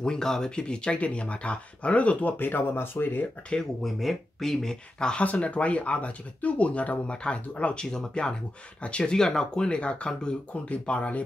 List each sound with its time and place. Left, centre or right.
0.0 s speech: centre
0.9 s speech: left
2.3 s speech: left
3.8 s speech: centre
4.9 s speech: left
5.2 s speech: left
7.8 s speech: centre
9.1 s speech: centre; by 11.2 s left